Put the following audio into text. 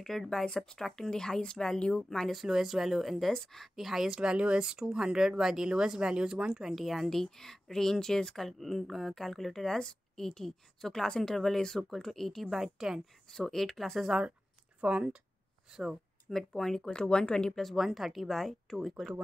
By subtracting the highest value minus lowest value in this, the highest value is 200 while the lowest value is 120, and the range is calculated as 80. So class interval is equal to 80 by 10. So 8 classes are formed. So midpoint equal to 120 plus 130 by 2 equal to